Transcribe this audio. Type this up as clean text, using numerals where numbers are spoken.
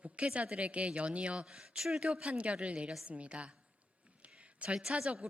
목회자들에게 연이어 출교 판결을 내렸습니다. 절차적으로.